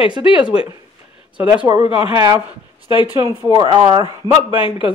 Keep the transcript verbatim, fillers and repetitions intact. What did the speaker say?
Quesadillas with. So that's what we're gonna have. Stay tuned for our mukbang because